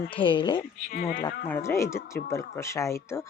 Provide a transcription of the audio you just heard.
ಅಂತ ಹೇಳಿ 3 ಲಾಕ್ ಮಾಡಿದ್ರೆ ಇದು ತ್ರಿಬಲ್ ಕ್ರೋಶ ಆಯಿತು.